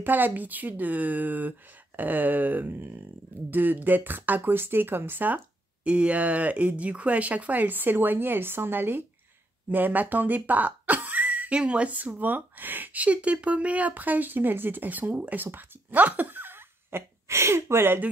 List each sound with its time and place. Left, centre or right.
0.0 s speech: right
5.9 s speech: right
12.2 s speech: right
15.4 s a sound: right
17.3 s speech: right